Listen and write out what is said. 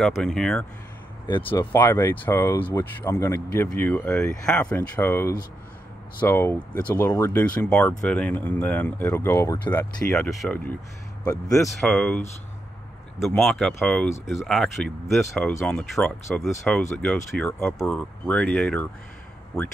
Up in here, it's a 5/8 hose, which I'm going to give you a 1/2 inch hose. So it's a little reducing barb fitting, and then it'll go over to that T I just showed you. But this hose, the mock-up hose, is actually this hose on the truck. So this hose that goes to your upper radiator return.